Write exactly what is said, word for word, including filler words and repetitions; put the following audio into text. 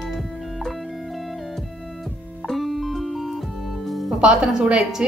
இப்போ பாத்திரம் சூடாயிடுச்சு.